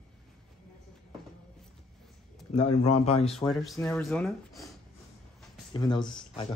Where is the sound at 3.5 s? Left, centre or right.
Centre.